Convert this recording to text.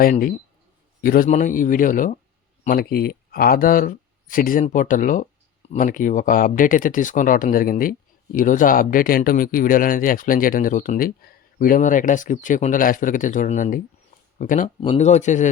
Hi అండి. ఈరోజు మనం ఈ వీడియోలో మనకి ఆధార్ సిటిజన్ పోర్టల్లో మనకి ఒక అప్డేట్ అయితే తీసుకొని రావడం జరిగింది. ఈరోజు ఆ అప్డేట్ ఏంటో మీకు ఈ వీడియోలో అనేది ఎక్స్ప్లెయిన్ చేయడం జరుగుతుంది. వీడియో మీరు ఎక్కడ స్కిప్ చేయకుండా లాస్ట్ వరకు అయితే చూడండి, ఓకేనా? ముందుగా వచ్చేసి.